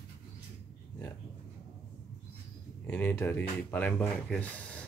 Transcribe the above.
Ya. Ini dari Palembang ya guys.